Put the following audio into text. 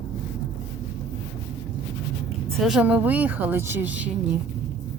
Це вже ми виїхали чи ще ні?